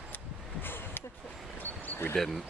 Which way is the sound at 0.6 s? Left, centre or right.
Left.